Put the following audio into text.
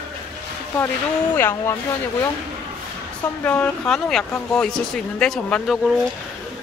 초파리도 양호한 편이고요. 선별 간혹 약한 거 있을 수 있는데 전반적으로.